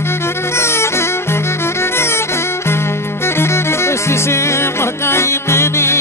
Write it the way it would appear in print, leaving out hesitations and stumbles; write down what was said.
Εσύ είσαι μωρ' καημένη.